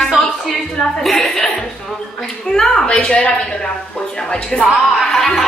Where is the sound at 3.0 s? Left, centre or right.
Left.